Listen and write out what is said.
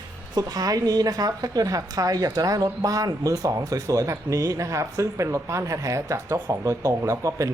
สุดท้ายนี้นะครับ ถ้าเกิดหากใครอยากจะได้รถบ้านมือสองสวยๆ แบบนี้นะครับ ซึ่งเป็นรถบ้านแท้ๆจากเจ้าของโดยตรง แล้วก็เป็น